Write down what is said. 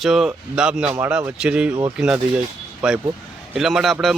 દાબ ના મારા વચ્ચેથી વોકી ના થઈ જાય પાઇપો, એટલા માટે આપણે.